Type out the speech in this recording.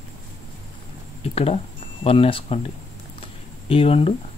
ఇక్కడ 1 వేసుకోండి. ఈ రెండు.